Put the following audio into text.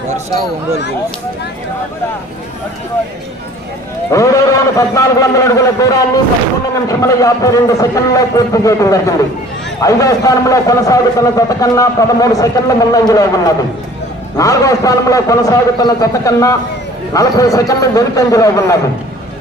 వర్ష Ongole bulls. మూడో round 1400 అడుగుల దూరాన్ని 11 నిమిషముల 52 సెకండ్లో పూర్తి చేయడం జరిగింది. ఐదవ స్థానంలో కొనసాగుతున్న జత కన్నా 13 సెకండ్ల ముందంజలో ఉన్నది. నాలుగవ స్థానంలో కొనసాగుతున్న జత కన్నా 40 సెకండ్లు వెనుకంజలో ఉన్నది.